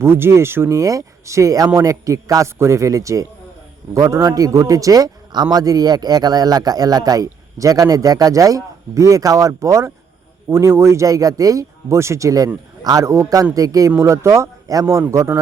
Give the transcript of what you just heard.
বুঝিয়ে শুনিয়ে সে এমন একটি কাজ করে ফেলেছে। ঘটনাটি ঘটেছে আমাদেরই এক এলাকায়, যেখানে দেখা যায় বিয়ে খাওয়ার পর উনি ওই জায়গাতেই বসেছিলেন, আর ওখান থেকেই মূলত এমন ঘটনা।